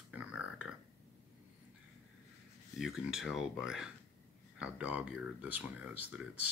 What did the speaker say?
in America. You can tell by how dog-eared this one is that it's